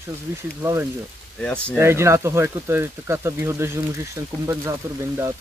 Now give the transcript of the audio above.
Zvýšit hlaveň, že jo. Jasně. To je jediná toho, jako to je taková ta výhoda, že můžeš ten kompenzátor vyndat.